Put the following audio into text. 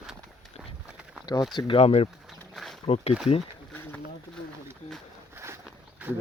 এটা হচ্ছে গ্রামের প্রকৃতি।